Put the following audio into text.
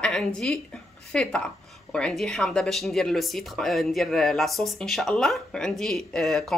عندي فيتا وعندي حامضه باش ندير le citron، ندير la sauce ان شاء الله، وعندي.